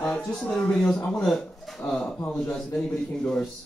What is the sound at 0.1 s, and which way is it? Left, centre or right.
Speech, centre.